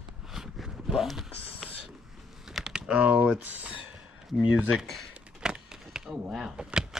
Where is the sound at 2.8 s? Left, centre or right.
Right.